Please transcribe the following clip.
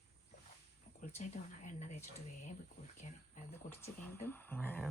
കുളിച്ചായിട്ട് വേണം എണ്ണ തേച്ചിട്ട് വേഗം പോയി കുളിക്കാൻ. മരുന്ന് കുടിച്ച് കഴിഞ്ഞിട്ടും.